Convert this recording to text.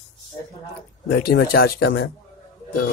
Battery में charge कम है तो।